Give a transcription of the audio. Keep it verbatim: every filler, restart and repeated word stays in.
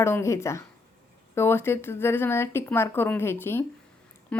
काढून घ्यायचा व्यवस्थित. जरी समजा टिक मार्क करून घ्यायची.